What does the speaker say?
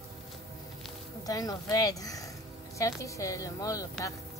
עדיין עובד. חשבתי שלמור לקח.